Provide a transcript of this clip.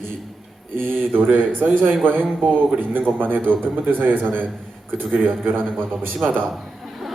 이 노래 Sunshine과 행복을 잇는 것만 해도 팬분들 사이에서는 그 두 개를 연결하는 건 너무 심하다.